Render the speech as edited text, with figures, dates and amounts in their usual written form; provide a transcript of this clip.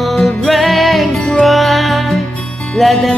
Children cry, let them.